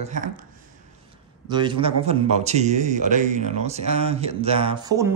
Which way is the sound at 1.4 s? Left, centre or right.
Centre.